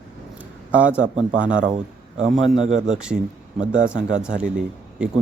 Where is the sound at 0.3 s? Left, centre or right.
Centre.